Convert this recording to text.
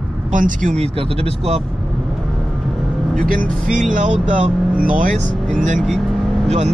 पंच की उम्मीद करते हो। जब इसको आप you can feel now the noise engine की जो।